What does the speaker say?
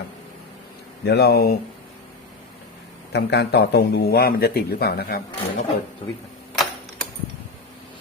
เดี๋ยวเรา ทำการต่อตรงดูว่ามันจะติดหรือเปล่านะครับ เดี๋ยวเราเปิดสวิตช์